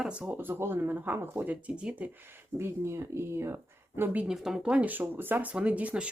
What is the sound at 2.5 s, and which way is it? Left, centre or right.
Speech, right.